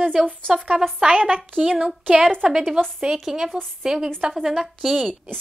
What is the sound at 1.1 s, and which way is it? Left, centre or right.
Speech, right.